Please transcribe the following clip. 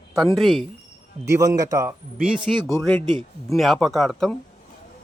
తండ్రి దివంగత బిసి గుర్రెడ్డి జ్ఞాపకార్థం.